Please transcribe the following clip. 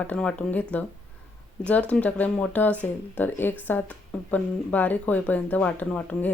वाटण वाटून घेतलं. जर तुमच्याकडे मोठं असेल तर एक साथ पण बारीक होईपर्यंत वाटण वाटून घ्यायचं.